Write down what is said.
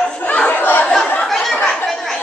Further right, further right.